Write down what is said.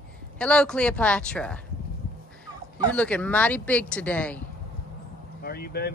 Hello, Cleopatra. You're looking mighty big today. How are you, babe?